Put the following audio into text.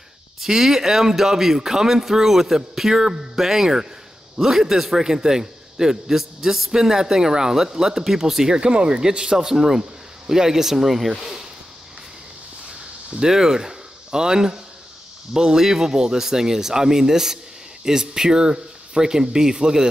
TMW coming through with a pure banger. Look at this freaking thing. Dude, just spin that thing around. Let the people see. Here, come over here. Get yourself some room. We got to get some room here. Dude, unbelievable this thing is. I mean, this is pure freaking beef. Look at this.